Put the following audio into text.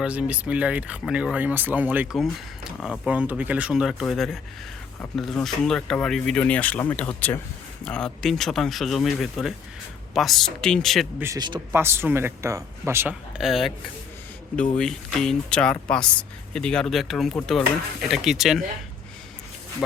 রাজিম বিসমিল্লাহির রহমানির রহিম। আসসালামু আলাইকুম। পরন্ত বিকালে সুন্দর একটা ওয়েদারে আপনাদের জন্য সুন্দর একটা বাড়ির ভিডিও নিয়ে আসলাম। এটা হচ্ছে 3 শতাংশ জমির ভেতরে 5 টিন শেড বিশিষ্ট 5 রুমের একটা বাসা। 1, 2, 3, 4, 5। এদিকে আরও দু একটা রুম করতে পারবেন। এটা কিচেন।